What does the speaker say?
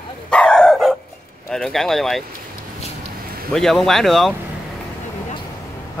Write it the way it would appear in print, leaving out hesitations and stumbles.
Đây, đừng cắn tao cho mày. Bữa giờ buôn bán được không?